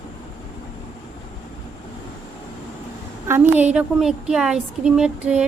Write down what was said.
আমি এইরকম একটি আইসক্রিমের ট্রে।